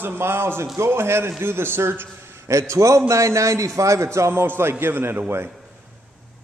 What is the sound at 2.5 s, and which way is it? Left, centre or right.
A man's voice, right.